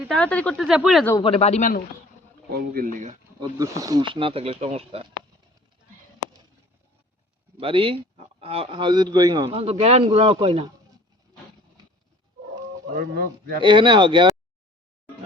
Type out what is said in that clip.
তাড়াতাড়ি করতে যা পড়ে যাবো পরে বাড়ি মানুষ। করবো কি লিগা, ওর দুটো তুষ না থাকলে সমস্যা। বাড়ি, how is it going on? এখন তো জ্ঞান গুলো কয় না। এখানে।